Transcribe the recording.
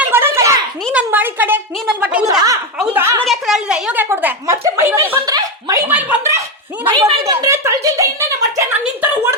ನೀ ನನ್ ಮಾಡಿದ ಕಡೆ, ನೀ ನನ್ ಬಟ್ಟೆ. ಹೌದಾ? ಹೌದಾ? ಇವಾಗ ಯಾಕೆ ಹೇಳಿದೆ? ಇವಾಗ ಯಾಕೆ ಕೊಡ್ದೆ? ಮತ್ತೆ ಮೈ ಮೇಲೆ ಬಂದ್ರೆ, ಮೈ ಮೇಲೆ ಬಂದ್ರೆ, ನೀನ್ ಮೈ ಮೇಲೆ ಬಂದ್ರೆ ತಳ್ದಿಲ್ದೆ ಇನ್ನೇನೆ ಮತ್ತೆ ನಾನು ನಿಂತರ.